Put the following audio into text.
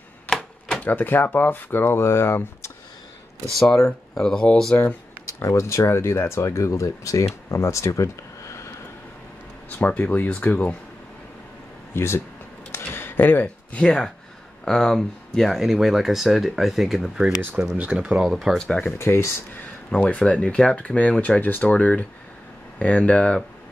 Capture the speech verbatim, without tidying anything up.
Got the cap off, got all the, um, the solder out of the holes there. I wasn't sure how to do that, so I Googled it. See, I'm not stupid. Smart people use Google. Use it. Anyway, yeah. Um, yeah, anyway, like I said, I think in the previous clip, I'm just gonna put all the parts back in the case. And I'll wait for that new cap to come in, which I just ordered. And, uh,